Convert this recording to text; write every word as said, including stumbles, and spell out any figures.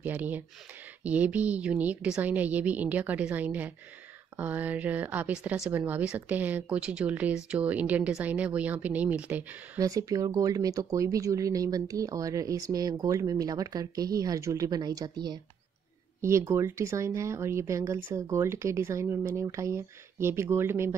प्यारी हैं। ये भी यूनिक डिज़ाइन है, ये भी इंडिया का डिज़ाइन है और आप इस तरह से बनवा भी सकते हैं। कुछ ज्वेलरीज़ जो इंडियन डिज़ाइन है वो यहाँ पे नहीं मिलते। वैसे प्योर गोल्ड में तो कोई भी ज्वेलरी नहीं बनती और इसमें गोल्ड में मिलावट करके ही हर ज्वेलरी बनाई जाती है। ये गोल्ड डिज़ाइन है और ये बैंगल्स गोल्ड के डिज़ाइन में मैंने उठाई हैं। ये भी गोल्ड में।